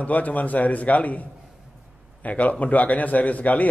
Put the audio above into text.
tua cuma sehari sekali. Nah, kalau mendoakannya sehari sekali.